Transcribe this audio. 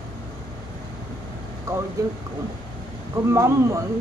Cô chứ cũng có mong muốn.